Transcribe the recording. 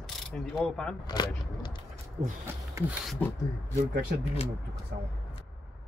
In the oil pan, allegedly. Уф, брате. Георги, как ще дигнем от тук само?